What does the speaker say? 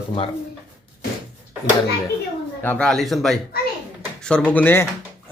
তোমার ইন্টারভিউ। আমরা আলিশন ভাই সর্বগুণে।